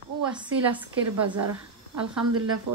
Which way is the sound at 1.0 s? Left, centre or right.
Right.